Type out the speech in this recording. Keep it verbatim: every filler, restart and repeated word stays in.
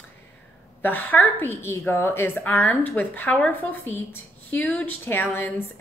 The harpy eagle is armed with powerful feet, huge talons,